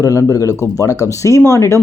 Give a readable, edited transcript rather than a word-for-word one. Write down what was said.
நண்பர்களுக்கும் வணக்கம். சீமானிடம்